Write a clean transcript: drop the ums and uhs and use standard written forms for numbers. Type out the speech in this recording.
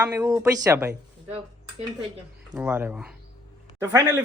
આમ એવું પૈસા ભાઈ. જો કેમ થઈ ગયો? વારે વાહ. તો ફાઇનલી.